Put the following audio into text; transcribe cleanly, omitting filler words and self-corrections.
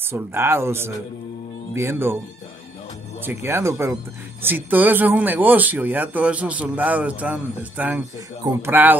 Soldados viendo, chequeando, pero si todo eso es un negocio, ya todos esos soldados están comprados.